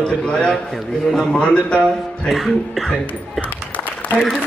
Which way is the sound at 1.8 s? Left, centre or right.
Centre.